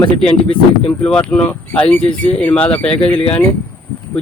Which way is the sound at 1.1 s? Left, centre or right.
Centre.